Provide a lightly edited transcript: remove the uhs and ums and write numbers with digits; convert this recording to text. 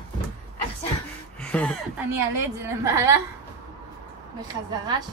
עכשיו אני אעלה את זה למעלה בחזרה.